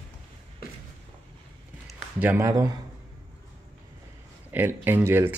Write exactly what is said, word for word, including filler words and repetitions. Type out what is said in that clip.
Llamado el Angel.